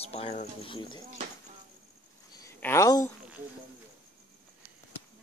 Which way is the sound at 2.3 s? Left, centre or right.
Centre.